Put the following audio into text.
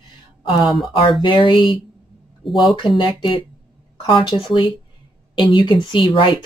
are very well connected consciously, and you can see right